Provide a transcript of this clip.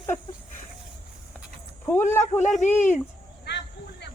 ফুল না ফুলের বীজ? না, ফুল।